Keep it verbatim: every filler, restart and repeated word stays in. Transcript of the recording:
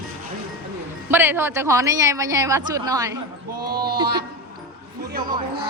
บ่ได้โทษเจ้าของในใหญ่มาใหญ่ว่าชุดหน่อย บอ